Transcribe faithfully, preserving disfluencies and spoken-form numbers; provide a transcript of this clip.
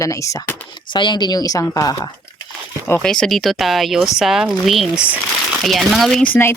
Na isa. Sayang din yung isang kaha. Okay, so dito tayo sa wings. Ayan, mga wings na.